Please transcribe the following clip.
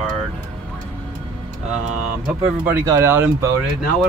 Hope everybody got out and voted. Now what